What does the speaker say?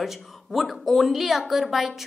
Would only occur by